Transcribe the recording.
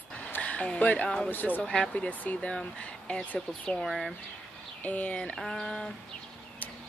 But I was just so happy to see them and to perform. And.